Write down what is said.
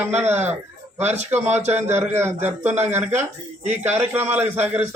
అన్న వార్షిక మహోత్సవం జరుపుతున్నాం కనుక ఈ కార్యక్రమాలకు సహకరిస్తున్న.